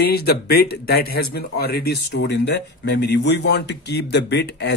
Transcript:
Change the bit that has been already stored in the memory. We want to keep the bit as